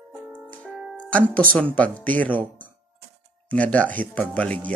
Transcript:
Antuson pagtirok ngada hit pagbaligya.